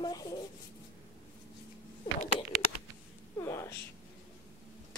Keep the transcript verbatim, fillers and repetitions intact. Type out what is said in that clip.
My hands. And I didn't wash.